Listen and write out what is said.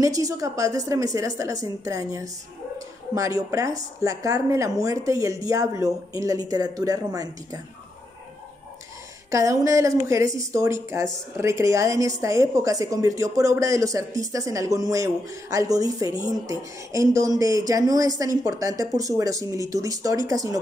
Un hechizo capaz de estremecer hasta las entrañas. Mario Praz, La carne, la muerte y el diablo en la literatura romántica. Cada una de las mujeres históricas recreada en esta época se convirtió por obra de los artistas en algo nuevo, algo diferente, en donde ya no es tan importante por su verosimilitud histórica, sino